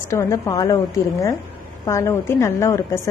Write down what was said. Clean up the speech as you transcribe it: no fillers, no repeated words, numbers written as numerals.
First வந்து பாலை ஊற்றிடுங்க. பாலை ஊற்றி நல்லா ஒரு பெச.